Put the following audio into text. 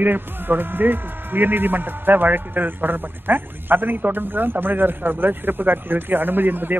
உயிரிழப்பையும் தொடர்ந்து உயர்நீதிமன்றத்தில் வழக்குகள் தொடரப்பட்டன. அதனைத் தொடர்ந்துதான் தமிழக அரசு சார்பில் சிறப்பு காட்சிகளுக்கு அனுமதி என்பதே.